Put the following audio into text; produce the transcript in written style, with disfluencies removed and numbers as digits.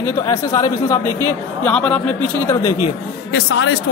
तो ऐसे सारे बिजनेस आप देखिए, यहाँ पर आप मेरे पीछे की तरफ देखिए, ये सारे।